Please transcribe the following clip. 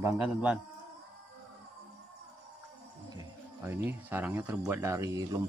Bangga teman-teman. Oke, oh, ini sarangnya terbuat dari lumpur.